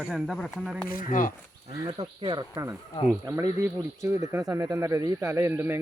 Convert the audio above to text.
പക്ഷെ എന്താ പ്രശ്നം എന്ന് പറയുന്നത്, അങ്ങോട്ടൊക്കെ ഇറക്കാണ്. നമ്മളിത് ഈ പിടിച്ച് എടുക്കുന്ന സമയത്ത് എന്താ പറയുക, ഈ തല എന്തുമേ.